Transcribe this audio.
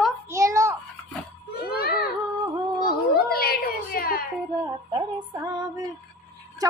ये लो। बहुत लेट हो गया है। तेरा तरसावे।